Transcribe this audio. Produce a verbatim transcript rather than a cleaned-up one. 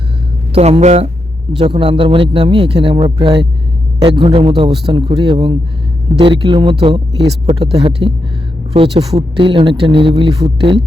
তো আমরা যখন আন্দারমানিক নামি, এখানে আমরা প্রায় এক ঘন্টার মতো অবস্থান করি এবং দেড় কিলোর মতো এই স্পটটাতে হাঁটি। রয়েছে ফুড ট্রেইল, অনেকটা নিরিবিলি ফুড ট্রেইল।